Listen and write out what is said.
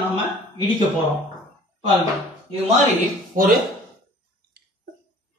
நாம இடிக்க போறோம். பாருங்க, இது மாதிரி ஒரு